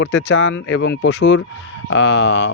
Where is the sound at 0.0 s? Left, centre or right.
Left.